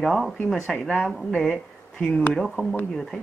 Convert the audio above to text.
Đó khi mà xảy ra vấn đề thì người đó không bao giờ thấy.